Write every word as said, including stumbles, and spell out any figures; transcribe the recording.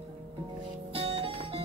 (no speech)